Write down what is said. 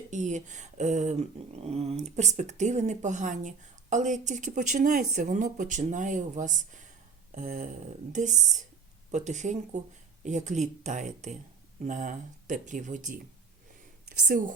І перспективи непогані, але як тільки починається, воно починає у вас десь потихеньку, як лід, таяти на теплій воді. Все.